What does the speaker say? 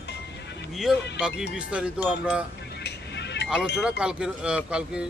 গিয়ে বাকি বিস্তারিত আমরা আলোচনা কালকে।